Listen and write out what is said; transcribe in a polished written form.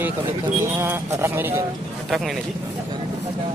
कमीत कमी 18 महिन्याची आहे. 18 महिन्याची.